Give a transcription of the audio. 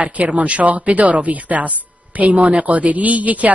کرمانشاه به دار آویخته است. پیمان قادری یکی.